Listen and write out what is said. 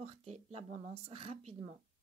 Porter l'abondance rapidement.